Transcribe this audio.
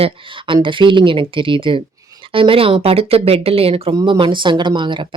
அந்த ஃபீலிங் எனக்கு தெரியுது. அது மாதிரி அவன் படுத்த பெட்டில் எனக்கு ரொம்ப மனசு சங்கடமாகறப்ப.